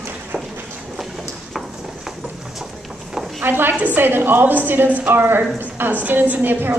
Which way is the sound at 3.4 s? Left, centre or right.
Right.